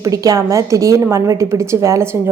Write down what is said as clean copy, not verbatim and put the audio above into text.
பிடிக்காமல் திடீர்னு மண்வெட்டி பிடிச்சி வேலை செஞ்சோம்.